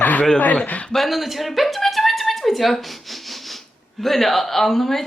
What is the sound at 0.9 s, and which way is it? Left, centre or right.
Speech, centre.